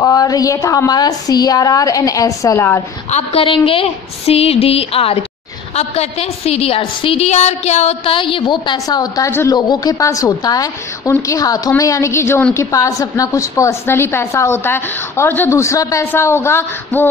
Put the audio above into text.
और ये था हमारा CRR and SLR। अब करेंगे CDR। अब करते हैं CDR। CDR क्या होता है? ये वो पैसा होता है जो लोगों के पास होता है, उनके हाथों में, यानी कि जो उनके पास अपना कुछ पर्सनली पैसा होता है, और जो दूसरा पैसा होगा वो।